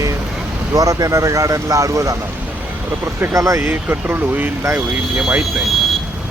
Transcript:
जोरात येणाऱ्या गाड्यांना आडवं जाणार. तर प्रत्येकाला हे कंट्रोल होईल नाही होईल हे माहीत नाही.